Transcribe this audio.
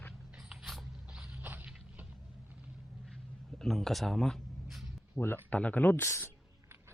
Nang kasama. Wala talaga, Lods.